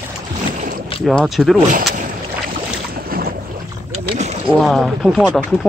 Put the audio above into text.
야, 제대로 걸렸어. 와, 통통하다, 통통.